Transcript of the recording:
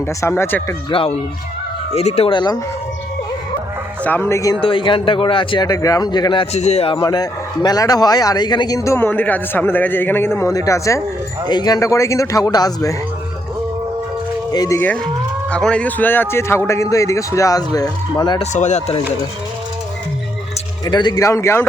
সামনে আছে একটা গ্রাউন্ড, এদিকটা করে এলাম। সামনে কিন্তু এইখানটা করে আছে একটা গ্রাউন্ড, যেখানে আছে যে মানে মেলাটা হয়। আর এইখানে কিন্তু মন্দিরটা আছে, সামনে দেখা যায় এইখানে কিন্তু মন্দিরটা আছে। এইখানটা করে কিন্তু ঠাকুরটা আসবে এইদিকে। এখন এইদিকে সোজা যাচ্ছে ঠাকুরটা, কিন্তু এইদিকে সোজা আসবে, মানে একটা শোভাযাত্রা হিসাবে। এটা হচ্ছে গ্রাউন্ড।